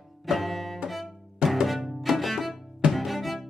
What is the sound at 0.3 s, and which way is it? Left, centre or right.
Music, centre.